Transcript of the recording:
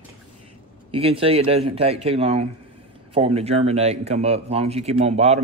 You can see it doesn't take too long for them to germinate and come up, as long as you keep them on bottom.